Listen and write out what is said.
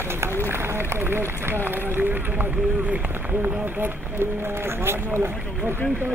Huima koppeli ja pannolla.